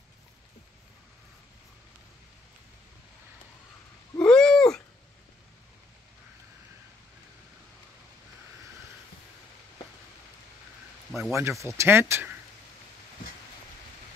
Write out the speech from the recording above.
Woo! My wonderful tent.